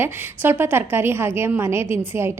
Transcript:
ಸ್ವಲ್ಪ ತರಕಾರಿ ಹಾಗೆ ಮನೆ ದಿನಸಿ ಐಟಮ್.